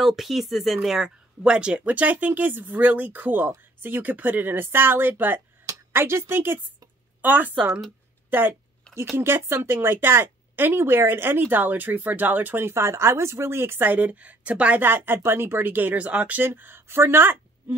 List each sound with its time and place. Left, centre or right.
0.0 s speech: centre
14.8 s speech: right
16.4 s speech: right